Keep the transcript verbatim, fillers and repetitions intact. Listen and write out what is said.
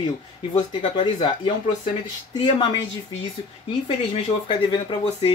E você tem que atualizar. E é um processamento extremamente difícil. Infelizmente eu vou ficar devendo para vocês.